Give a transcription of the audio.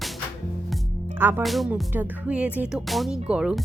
আবারও মুখটা ধুয়ে, যেহেতু অনেক গরম।